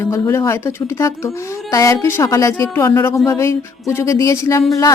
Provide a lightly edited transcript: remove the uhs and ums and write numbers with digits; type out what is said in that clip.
বেঙ্গল হলে হয়তো ছুটি থাকতো, তাই আর কি সকালে আজকে একটু অন্যরকমভাবেই পুচুকে দিয়েছিলাম।